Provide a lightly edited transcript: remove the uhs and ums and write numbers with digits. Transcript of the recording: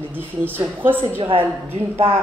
Les définitions procédurales d'une part.